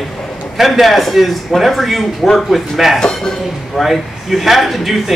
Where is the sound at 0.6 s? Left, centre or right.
Centre.